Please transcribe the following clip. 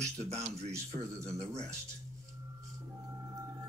The boundaries further than the rest.